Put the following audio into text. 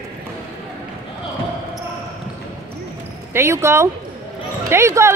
There you go. There you go.